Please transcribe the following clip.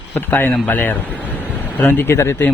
Punta tayo ng Baler. Pero hindi kita rito yung